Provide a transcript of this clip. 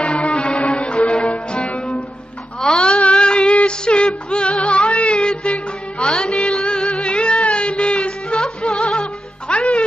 عايش بعيد عن الليالي الصفا.